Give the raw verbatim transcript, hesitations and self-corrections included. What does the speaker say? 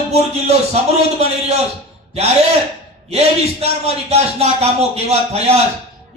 જિલ્લો સમૃદ્ધ બની રહ્યો છે, ત્યારે એ વિસ્તારમાં વિકાસના કામો કેવા થયા છે.